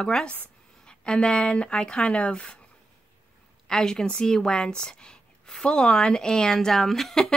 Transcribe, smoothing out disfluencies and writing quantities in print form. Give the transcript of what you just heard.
Progress. And then I kind of, as you can see, went full on and